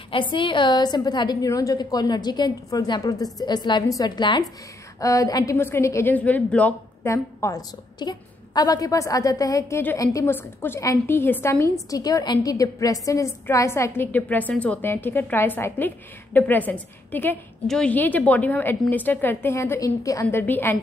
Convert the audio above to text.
ऐसे sympathetic neuron जो कि कोलिनर्जिक हैं, for example the salivary sweat glands, antimuscarinic agents will block them also, ठीक है। अब आपके पास आ जाता है कि जो कुछ एंटी हिस्टामिन्स, ठीक है, और anti depressant, tricyclic depressants होते हैं, ठीक है, ट्राईसाइक्लिक डिप्रेसेंट्स, ठीक है, जो ये जब बॉडी में हम एडमिनिस्टर करते हैं तो इनके अंदर भी।